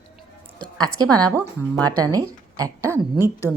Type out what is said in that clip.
তো আজকে বানাবো মাটনের একটা নিত্য।